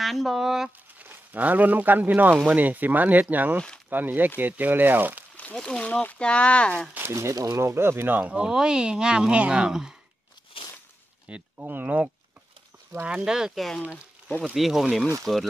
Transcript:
านบ่ ลุ้นนำกันพี่น้อง มื้อนี้สิหมานเห็ดหยัง ตอนนี้ยายเกดเจอแล้ว เห็ดอุ้งนกจ้า เป็นเห็ดอุ้งนกเด้อพี่น้อง โอ้ย งามแฮง งาม เห็ดอุ้งนก หวานเด้อแกงเลย ปกติโฮมนี่มันเกิด